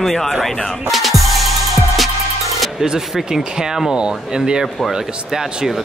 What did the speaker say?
Hot right now. There's a freaking camel in the airport, like a statue of a